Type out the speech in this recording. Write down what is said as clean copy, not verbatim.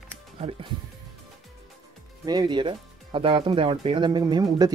හරි. මේ විදියට හදාගත්තම දැන් ඔයාලට පේනවා දැන් මේක මෙහෙම උඩ.